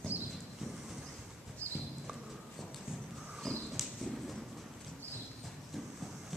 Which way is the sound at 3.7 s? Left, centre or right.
Centre.